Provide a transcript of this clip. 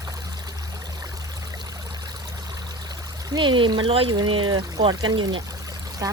นี่มันลอยอยู่นี่กอดกันอยู่เนี่ย